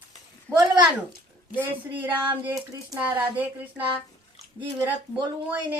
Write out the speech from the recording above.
બોલવાનું જય શ્રી રામ, જય કૃષ્ણ, રાધે કૃષ્ણ. જે વ્રત બોલવું હોય ને.